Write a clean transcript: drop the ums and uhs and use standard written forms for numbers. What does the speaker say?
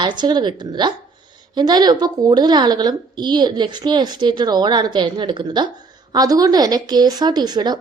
കാഴ്ചകൾ കിട്ടുന്നത്. എന്തായാലും ഇപ്പോൾ കൂടുതൽ ആളുകളും ഈ ലക്ഷ്മി എസ്റ്റേറ്റ് റോഡാണ് തിരഞ്ഞെടുക്കുന്നത്. അതുകൊണ്ട് തന്നെ KSRTCയുടെ